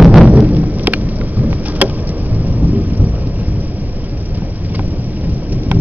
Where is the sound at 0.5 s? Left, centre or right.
Right.